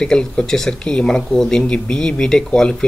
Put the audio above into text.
ఎలక్ట్రికల్కి వచ్చేసరికి మనకు దీనికి BE BTech qualification.